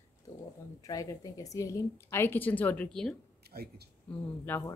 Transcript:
तो अब हम ट्राई करते हैं कैसी है हलीम। आई किचन से ऑर्डर की ना? आई किचन लाहौर।